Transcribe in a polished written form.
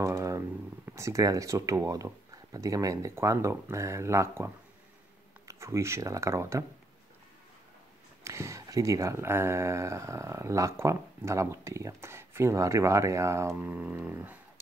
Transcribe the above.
Si crea del sottovuoto. Praticamente quando l'acqua fluisce dalla carota, ritira l'acqua dalla bottiglia fino ad arrivare a